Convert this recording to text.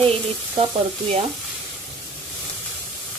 येईल इतका परतूया.